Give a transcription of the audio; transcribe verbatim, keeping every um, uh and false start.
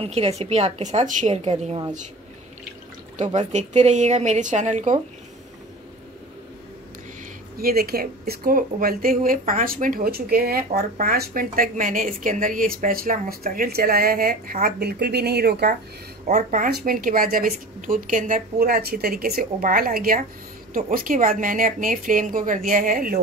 उनकी रेसिपी आपके साथ शेयर कर रही हूँ आज। तो बस देखते रहिएगा मेरे चैनल को। ये देखें, इसको उबलते हुए पाँच मिनट हो चुके हैं और पाँच मिनट तक मैंने इसके अंदर ये स्पैचुला मुस्तकिल चलाया है, हाथ बिल्कुल भी नहीं रोका। और पाँच मिनट के बाद जब इस दूध के अंदर पूरा अच्छी तरीके से उबाल आ गया तो उसके बाद मैंने अपने फ्लेम को कर दिया है लो।